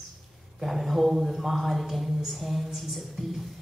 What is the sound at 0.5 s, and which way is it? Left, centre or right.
Speech, centre.